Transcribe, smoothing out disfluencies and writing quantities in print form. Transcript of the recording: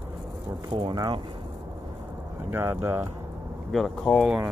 We're pulling out. I got a call on a